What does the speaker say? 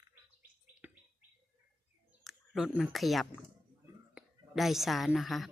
รถมันขยับ ได้ช้านะคะ